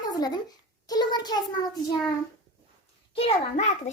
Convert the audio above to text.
Hazırladım. Keloğlan hikayesini anlatacağım. Keloğlan ve arkadaşı.